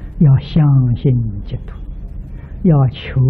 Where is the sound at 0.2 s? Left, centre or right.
Centre.